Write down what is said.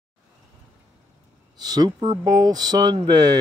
Super Bowl Sunday.